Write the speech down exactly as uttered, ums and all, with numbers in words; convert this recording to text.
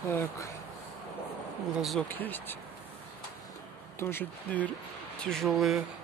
Так, глазок есть. Тоже дверь тяжелая.